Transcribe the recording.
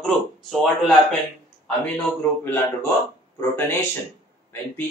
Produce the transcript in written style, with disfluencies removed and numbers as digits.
Group. So what will happen? Amino group will undergo protonation. When